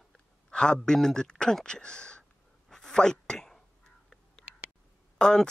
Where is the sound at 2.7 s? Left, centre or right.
Centre.